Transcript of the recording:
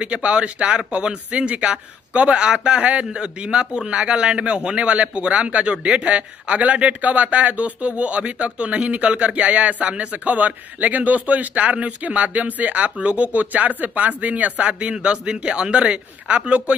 के power star Pawan Singh ji का कब आता है दीमापुर नागालैंड में होने वाले प्रोग्राम का जो डेट है, अगला डेट कब आता है दोस्तों वो अभी तक तो नहीं निकल करके आया है सामने से खबर। लेकिन दोस्तों स्टार न्यूज के माध्यम से आप लोगों को 4 से 5 दिन या 7 दिन 10 दिन के अंदर है आप लोग को।